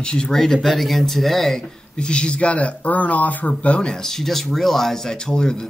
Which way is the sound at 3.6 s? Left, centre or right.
Left.